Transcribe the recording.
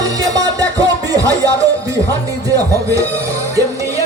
কে বা দেখো বিহাইয়ারও বিহানি যে হবে এমনি।